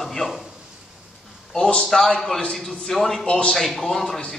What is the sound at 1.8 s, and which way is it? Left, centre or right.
Speech, centre.